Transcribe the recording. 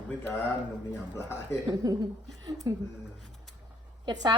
เหมือนกัน มันไม่ยำหลาย เฮ็ด